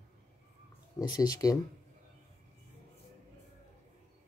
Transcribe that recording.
Message came.